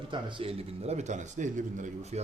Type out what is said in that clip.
Bir tanesi 50 bin lira, bir tanesi de 50 bin lira gibi fiyat.